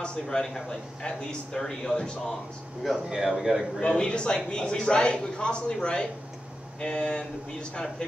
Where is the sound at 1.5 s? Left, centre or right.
Centre.